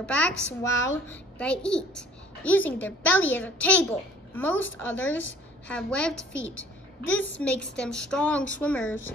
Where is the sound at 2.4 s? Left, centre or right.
Centre.